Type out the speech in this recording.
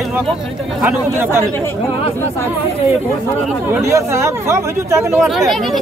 ᱱᱚᱣᱟ ᱠᱚ ᱟᱨ ᱱᱩᱠᱩ ᱜᱨᱮᱯᱛᱟᱨ ᱦᱩᱭᱩᱜ ᱛᱟᱠᱚᱣᱟ᱾ ᱵᱤᱰᱤᱳ ᱥᱟᱦᱮᱵ ᱥᱚᱵ ᱦᱤᱡᱩᱜ ᱪᱟᱦᱮ ᱱᱚᱣᱟ ᱴᱷᱮᱱ᱾